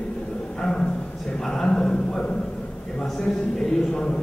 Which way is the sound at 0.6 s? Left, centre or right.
Centre.